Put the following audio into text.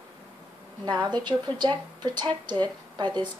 Now that you're protected by this